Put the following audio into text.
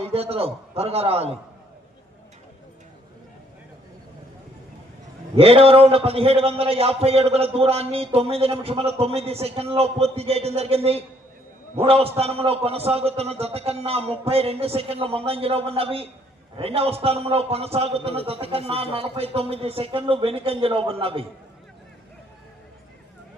విజేతలు త్వరగా రావాలి. ఏడవ రౌండ్ 1750 అడుగుల దూరాన్ని 9 నిమిషముల 9 సెకండ్లో పూర్తి చేయడం జరిగింది. మూడవ స్థానంలో కొనసాగుతున్న జత కన్నా 32 సెకండ్ల ముందంజలో ఉన్నవి. రెండవ స్థానంలో కొనసాగుతున్న జత కన్నా 49 సెకండ్లు వెనుకంజలో ఉన్నవి.